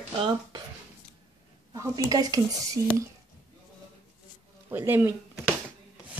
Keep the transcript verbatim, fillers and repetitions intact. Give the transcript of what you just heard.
Up. I hope you guys can see. Wait, let me.